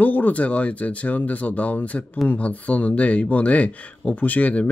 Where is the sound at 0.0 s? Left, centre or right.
Left.